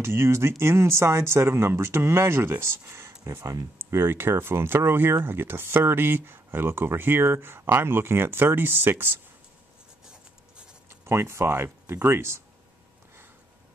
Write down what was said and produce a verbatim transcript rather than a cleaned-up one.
To use the inside set of numbers to measure this. If I'm very careful and thorough here, I get to thirty. I look over here, I'm looking at thirty-six point five degrees.